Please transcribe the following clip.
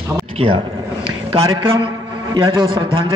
किया। कार्यक्रम यह जो श्रद्धांजलि।